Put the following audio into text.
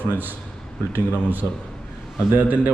Orphanage Building Raman sir. അദ്ദേഹത്തിന്റെ.